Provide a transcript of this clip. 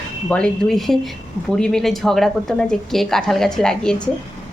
বলে দুই বুড়ি মিলে ঝগড়া করতো না যে কে কাঁঠাল গাছ লাগিয়েছে।